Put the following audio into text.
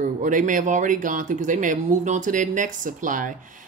Or they may have already gone through because they may have moved on to their next supply.